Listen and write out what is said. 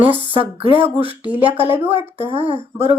या सगळ्या गोष्टी लेकाला बी वाटतं. हा, बरोबर.